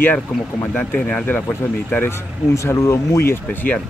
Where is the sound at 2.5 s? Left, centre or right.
Left.